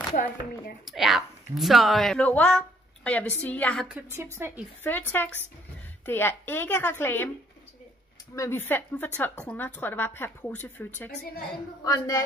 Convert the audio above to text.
Ja, så klogere. Og jeg vil sige, at jeg har købt chipsene i Føtex. Det er ikke reklame, men vi fandt dem for 12 kroner, tror jeg det var, per pose i Føtex. Og